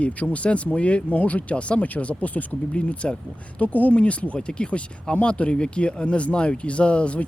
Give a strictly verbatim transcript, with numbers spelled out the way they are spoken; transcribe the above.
В чому сенс моє, мого життя саме через апостольську біблійну церкву. То кого мені слухати? Якихось аматорів, які не знають і зазвичай.